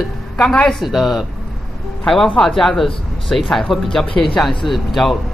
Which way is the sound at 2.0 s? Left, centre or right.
Centre.